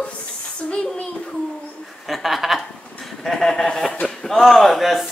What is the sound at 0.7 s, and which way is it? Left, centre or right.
Speech, left.